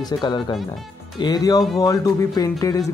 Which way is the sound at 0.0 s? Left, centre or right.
Centre.